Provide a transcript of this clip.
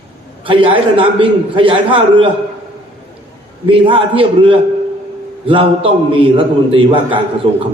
ขยายสนามบิน ขยายท่าเรือ มีท่าเทียบเรือ เราต้องมีรัฐมนตรีว่าการกระทรวงคม